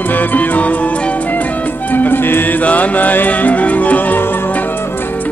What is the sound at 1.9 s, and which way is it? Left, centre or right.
Music, left.